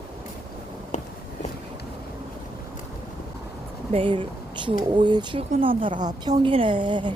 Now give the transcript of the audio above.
매일 주 5일 출근하느라 평일에.